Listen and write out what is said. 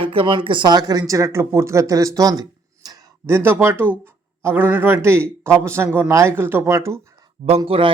కార్యక్రమానికి సహకరించినట్లు పూర్తిగా తెలుస్తోంది. దీంతోపాటు అక్కడ ఉన్నటువంటి కాపు సంఘం నాయకులతో పాటు బంకు.